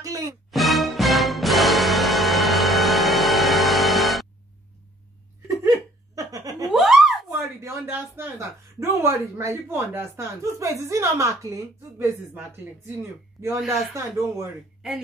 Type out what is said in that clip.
Maclean. What? Don't worry, they understand. Don't worry, my people understand. Toothpaste, is it not Maclean? Toothpaste is Maclean. Continue. They understand, don't worry.